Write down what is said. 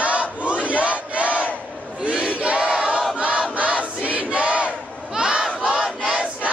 Πουλιέται, δικαίωμα μας είναι, μαχώνες.